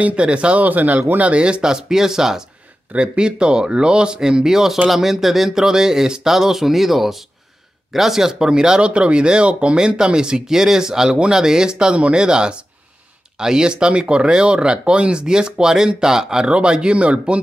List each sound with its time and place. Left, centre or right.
0.0 s speech: right
0.7 s speech: right
1.4 s speech: centre